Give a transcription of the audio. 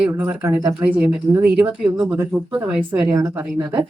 ഉള്ളവർക്കാണ് ഇത് അപ്ലൈ ചെയ്യാൻ പറ്റുന്നത്. 21 മുതൽ 30 വയസ്സ് വരെയാണ് പറയുന്നത്.